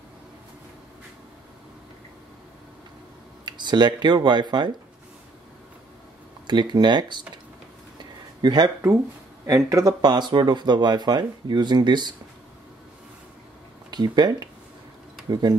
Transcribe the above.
Select your Wi-Fi, click next. You have to enter the password of the Wi-Fi using this keypad. You can